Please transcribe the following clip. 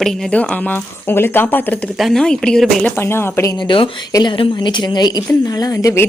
அப்படின்னதும், ஆமாம் உங்களை காப்பாற்றுறதுக்கு தான் நான் இப்படி ஒரு வேலை பண்ண அப்படின்னதும், எல்லாரும் மன்னிச்சிடுங்க, இத்தனை நாளாக அந்த